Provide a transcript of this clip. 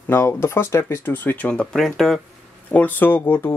Now the first step is to switch on the printer. Also go to